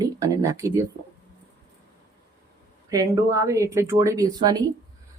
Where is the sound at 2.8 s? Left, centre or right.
Centre.